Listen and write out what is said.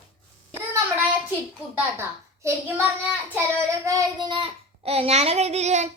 ഇത് നമ്മുടെ ചിറ്റ്പുട്ടാട്ടാ. ശരിക്കും പറഞ്ഞാൽ ചിലവരൊക്കെ ഇതിനെ, ഞാനൊക്കെ ഇതിന്.